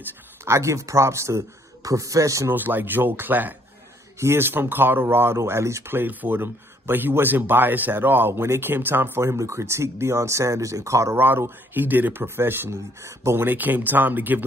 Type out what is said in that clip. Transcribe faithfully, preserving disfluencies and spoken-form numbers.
I give props to professionals like Joel Klatt. He is from Colorado, at least played for them, but he wasn't biased at all. When it came time for him to critique Deion Sanders in Colorado, he did it professionally. But when it came time to give them